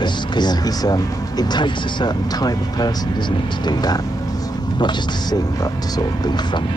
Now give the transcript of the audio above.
Because he's it takes a certain type of person, doesn't it, to do that? Not just to sing, but to sort of be front.